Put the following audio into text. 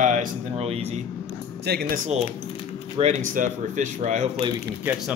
Something real easy. Taking this little breading stuff for a fish fry. Hopefully we can catch something.